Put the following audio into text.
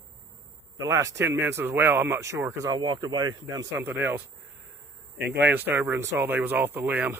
The last 10 minutes as well, I'm not sure, because I walked away, done something else, and glanced over and saw they was off the limb.